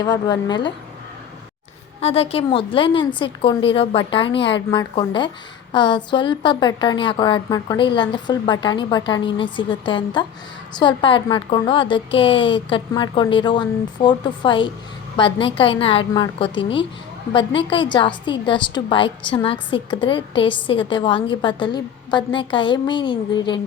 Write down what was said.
ಬಂದಮೇಲೆ ಅದಕ್ಕೆ ಮೊದಲೇ ನೆನೆಸಿಟ್ಕೊಂಡಿರೋ ಬಟಾಣಿ ಆ್ಯಡ್ ಮಾಡಿಕೊಂಡೆ. ಸ್ವಲ್ಪ ಬಟಾಣಿ ಆ್ಯಡ್ ಮಾಡಿಕೊಂಡೆ, ಇಲ್ಲಾಂದರೆ ಫುಲ್ ಬಟಾಣಿ ಬಟಾಣಿನೇ ಸಿಗುತ್ತೆ ಅಂತ ಸ್ವಲ್ಪ ಆ್ಯಡ್ ಮಾಡಿಕೊಂಡು ಅದಕ್ಕೆ ಕಟ್ ಮಾಡ್ಕೊಂಡಿರೋ ಒಂದು 4 to 5 ಬದನೆಕಾಯಿನ ಆ್ಯಡ್ ಮಾಡ್ಕೋತೀನಿ. ಬದನೆಕಾಯಿ ಜಾಸ್ತಿ ಇದ್ದಷ್ಟು ಬಾಯಿಗೆ ಚೆನ್ನಾಗಿ ಸಿಕ್ಕಿದ್ರೆ ಟೇಸ್ಟ್ ಸಿಗುತ್ತೆ. ವಾಂಗಿಬಾತಲ್ಲಿ ಬದನೆಕಾಯಿ ಮೇನ್ ಇಂಗ್ರೀಡಿಯೆಂಟ್.